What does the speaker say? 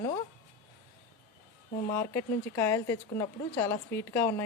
Market నుంచి కాయలు తెచ్చుకున్నప్పుడు చాలా స్వీట్గా ఉన్నాయి.